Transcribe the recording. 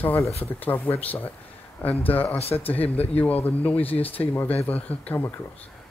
Tyler for the club website, and I said to him that you are the noisiest team I've ever come across.